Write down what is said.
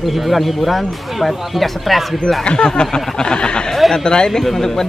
Hiburan-hiburan supaya tidak stres gitulah. Nah, terakhir nih untuk